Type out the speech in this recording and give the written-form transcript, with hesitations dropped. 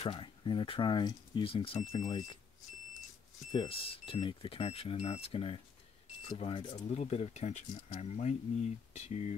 I'm going to try using something like this to make the connection, and that's going to provide a little bit of tension. I might need to